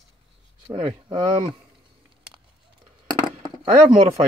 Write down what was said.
So anyway, I have modified